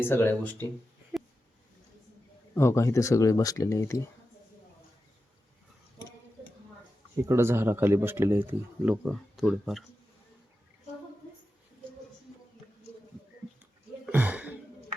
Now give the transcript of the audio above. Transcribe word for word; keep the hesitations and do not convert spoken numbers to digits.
सगळ्या गोष्टी. हो का, इथे सगळे बसलेले आहे ते. इकडं झाडाखाली बसलेले आहे ते लोक थोडेफार.